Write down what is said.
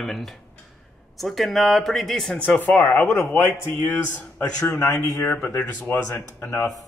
And it's looking pretty decent so far. I would have liked to use a true 90 here, but there just wasn't enough.